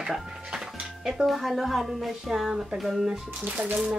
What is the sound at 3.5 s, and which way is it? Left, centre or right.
Speech, right.